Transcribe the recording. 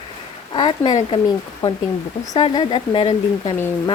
At meron kaming konting buko salad at meron din kaming